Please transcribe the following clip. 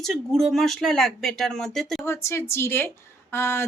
কিছু গুঁড়ো মশলা লাগবে এটার মধ্যে। তো হচ্ছে জিরে।